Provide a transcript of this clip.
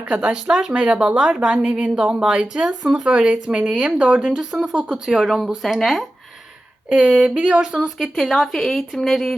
Arkadaşlar merhabalar, ben Nevin Donbaycı, sınıf öğretmeniyim. 4. sınıf okutuyorum bu sene. Biliyorsunuz ki telafi eğitimleri.